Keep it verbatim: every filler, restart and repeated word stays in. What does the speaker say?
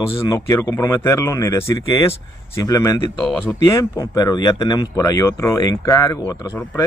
Entonces no quiero comprometerlo ni decir qué es, simplemente todo a su tiempo. Pero ya tenemos por ahí otro encargo, otra sorpresa.